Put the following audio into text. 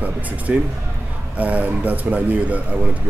Club at 16, and that's when I knew that I wanted to be